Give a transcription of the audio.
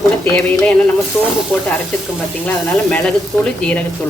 கூட தேவையில்லை, ஏன்னா நம்ம சோம்பு போட்டு அரைச்சிருக்கோம் பார்த்தீங்களா. அதனால் மிளகுத்தூள் ஜீரகத்தூள்.